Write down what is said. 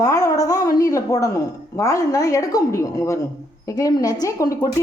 வாழோட தான் வெந்நீரில் போடணும். வால் இருந்தால் தான் எடுக்க முடியும். இங்கே பாருங்க, க்ளீன் பண்ணியாச்சு, கொண்டு கொட்டி.